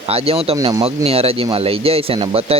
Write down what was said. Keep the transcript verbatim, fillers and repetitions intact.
આજે હું તમને મગની હરાજીમાં લઈ જઈશ અને બતાવીશ.